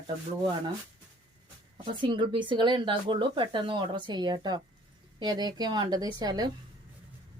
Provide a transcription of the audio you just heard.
Blue ആണ്. അപ്പോൾ single പീസുകളെ ഉണ്ടാകുള്ളൂ. പെട്ടെന്ന് ഓർഡർ ചെയ്യാം കേട്ടോ. ഏതൊക്കെയാണ് വേണ്ടത് വെച്ചാൽ.